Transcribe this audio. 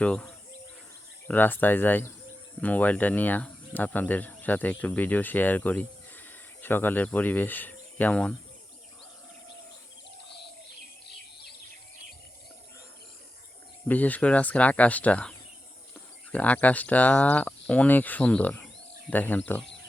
একটু রাস্তায় যাই, মোবাইলটা নিয়ে আপনাদের সাথে একটু ভিডিও শেয়ার করি। সকালের পরিবেশ কেমন, বিশেষ করে আজকের আকাশটা অনেক সুন্দর। দেখেন তো।